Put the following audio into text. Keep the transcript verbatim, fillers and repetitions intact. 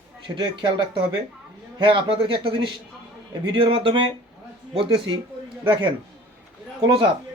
সেটা খেয়াল রাখতে হবে। হ্যাঁ, আপনাদেরকে একটা জিনিস ভিডিওর মাধ্যমে বলতেছি, দেখেন ক্লোজ আপ।